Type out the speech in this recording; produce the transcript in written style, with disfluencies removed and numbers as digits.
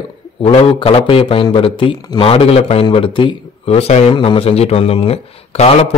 உழவு கலப்பையை பயன்படுத்தி மாடுகளை பயன்படுத்தி விவசாயம் நம்ம செஞ்சுட்டு வந்தோமுங்க. காலப்போக்கில்.